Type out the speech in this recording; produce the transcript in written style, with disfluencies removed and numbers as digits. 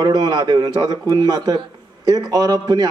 करोडौँ लाँदै हुनुहुन्छ, अझ कुनमा त 1 अरब पनि।